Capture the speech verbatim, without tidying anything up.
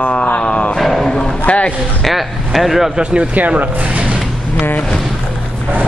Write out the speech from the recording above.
Hey, Andrew, I'm trusting you with the camera.